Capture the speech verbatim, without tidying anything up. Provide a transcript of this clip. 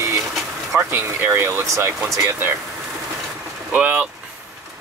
Parking area looks like once I get there. Well,